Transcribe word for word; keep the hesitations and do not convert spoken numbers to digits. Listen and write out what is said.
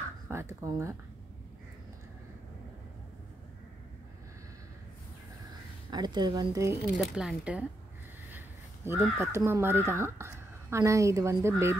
பார்த்துக்கோங்க. அடுத்தது வந்து இந்த பிளான்ட்டு, இதுவும் பத்துமா மாதிரி தான். ஆனால் இது வந்து பேபி.